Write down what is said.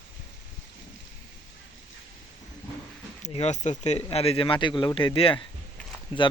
আস্তে আস্তে আর এই যে মাটিগুলো উঠে দিয়ে যা।